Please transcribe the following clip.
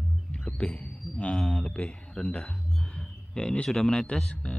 Lebih rendah. Ya, ini sudah menetes.